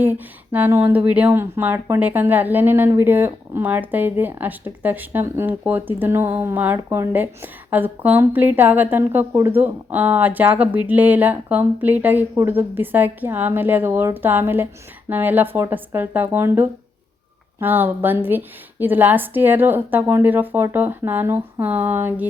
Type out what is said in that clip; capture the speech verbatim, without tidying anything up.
ನಾನು ಒಂದು ವಿಡಿಯೋ ಮಾಡಿಕೊಂಡೆ, ಯಾಕಂದರೆ ಅಲ್ಲೇ ನಾನು ವಿಡಿಯೋ ಮಾಡ್ತಾಯಿದ್ದೆ. ಅಷ್ಟಕ್ಕೆ ತಕ್ಷಣ ಕೋತಿದ್ದನ್ನು ಮಾಡಿಕೊಂಡೆ. ಅದು ಕಂಪ್ಲೀಟ್ ಆಗೋ ತನಕ ಕುಡಿದು ಆ ಜಾಗ ಬಿಡಲೇ ಇಲ್ಲ. ಕಂಪ್ಲೀಟಾಗಿ ಕುಡಿದು ಬಿಸಾಕಿ ಆಮೇಲೆ ಅದು ಹೊರಡ್ತು. ಆಮೇಲೆ ನಾವೆಲ್ಲ ಫೋಟೋಸ್ಗಳು ತಗೊಂಡು ಬಂದ್ವಿ. ಇದು ಲಾಸ್ಟ್ ಇಯರು ತಗೊಂಡಿರೋ ಫೋಟೋ ನಾನು. ಗೀ.